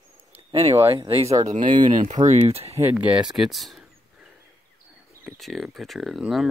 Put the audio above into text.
Anyway, these are the new and improved head gaskets. Get you a picture of the number.